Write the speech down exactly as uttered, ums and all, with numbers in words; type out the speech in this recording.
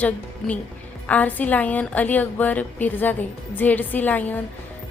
Jagni, R C lion Ali Akbar Pirzade, Z C lion.